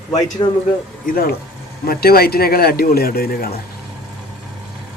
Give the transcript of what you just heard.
വൈറ്റിന് നമുക്ക് ഇതാണ്, മറ്റേ വൈറ്റിനേക്കാൾ അടിപൊളിയാട്ടോ ഇതിനെ കാണാൻ.